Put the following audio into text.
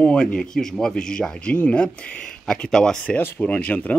Aqui os móveis de jardim, né? Aqui está o acesso por onde entramos.